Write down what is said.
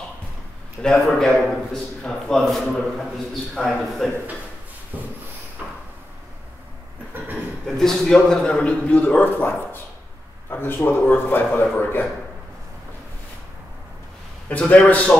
And never again will be this kind of flood, and you'll never have this kind of thing. That this is the only time I never knew the earth like this. I can destroy the earth by flood ever again. And so there is